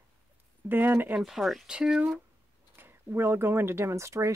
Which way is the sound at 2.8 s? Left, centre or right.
Right.